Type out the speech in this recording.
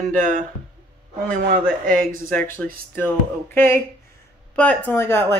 And only one of the eggs is actually still okay, but it's only got